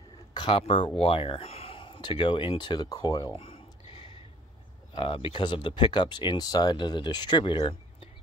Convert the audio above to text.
Copper wire to go into the coil. Because of the pickups inside of the distributor.